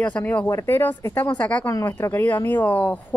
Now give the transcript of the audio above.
Amigos huerteros, estamos acá con nuestro querido amigo